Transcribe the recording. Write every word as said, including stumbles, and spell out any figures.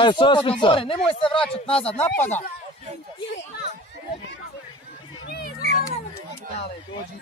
Slobodno gore, nemoj se vraćat nazad, napada. Dale, dođi.